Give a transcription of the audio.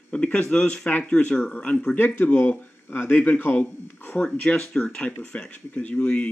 But because those factors are unpredictable, they've been called court jester type effects because you really